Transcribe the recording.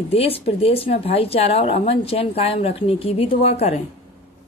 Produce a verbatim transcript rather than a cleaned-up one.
देश प्रदेश में भाईचारा और अमन चैन कायम रखने की भी दुआ करें।